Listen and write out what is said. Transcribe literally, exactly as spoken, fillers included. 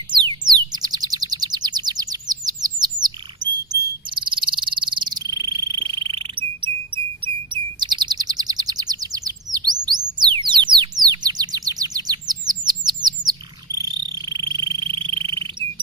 (no speech)